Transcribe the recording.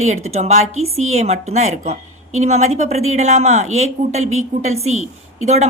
எடுத்துட்டோம். பாக்கி சிஏ மட்டும்தான் இருக்கும். இனிமே மதிப்பை பிரதியிடலாமா? ஏ கூட்டல் பி கூட்டல் சி, இதோட.